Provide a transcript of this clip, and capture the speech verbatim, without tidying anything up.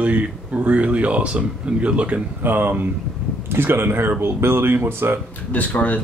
Really, really awesome and good looking. Um, he's got an inheritable ability. What's that? Discard.